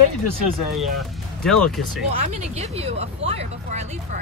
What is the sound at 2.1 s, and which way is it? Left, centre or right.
Speech, centre.